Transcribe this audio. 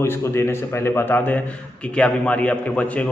इसको देने से पहले बता दें कि क्या बीमारी आपके बच्चे को।